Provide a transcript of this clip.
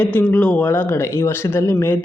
ತಿಂಗಳು ಒಳಗಡೆ, ಈ ವರ್ಷದಲ್ಲಿ ಮೇ.